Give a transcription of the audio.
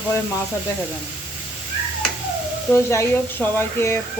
পরে মাছ আর দেখা যায় না। তো যাই হোক, সবাইকে।